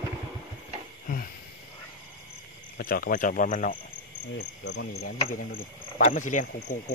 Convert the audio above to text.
มาจอดก็มาจอดบ่อนมันเนาะ เออ จอดบ่อนนี้แหละ มันเป็นจังได๋ดิ ปานมันสิแล่นโค้งๆ